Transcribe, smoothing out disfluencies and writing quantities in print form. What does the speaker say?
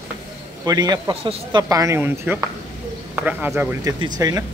पहिले यहाँ प्रशस्त पानी हुन्थ्यो र आजभोलि त्यति छैन।